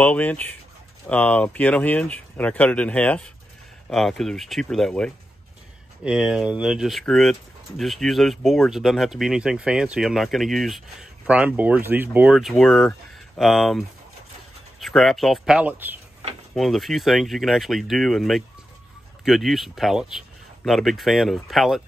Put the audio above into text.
12-inch piano hinge, and I cut it in half because it was cheaper that way. And then just screw it. Just use those boards. It doesn't have to be anything fancy. I'm not going to use prime boards. These boards were scraps off pallets. One of the few things you can actually do and make good use of pallets. Not a big fan of pallet.